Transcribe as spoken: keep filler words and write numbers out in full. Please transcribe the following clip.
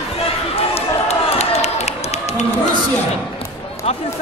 From Russia.